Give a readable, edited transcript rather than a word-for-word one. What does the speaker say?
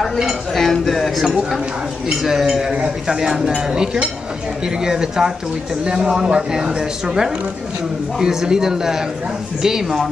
And Sambuca is Italian liquor. Here you have a tart with lemon and strawberry. Here's a little game on.